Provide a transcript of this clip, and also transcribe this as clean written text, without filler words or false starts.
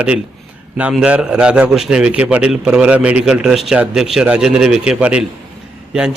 पाटील, नामदार राधाकृष्ण विखे पाटील, प्रवरा मेडिकल ट्रस्टचे अध्यक्ष राजेंद्र विखे पाटील यांच्या.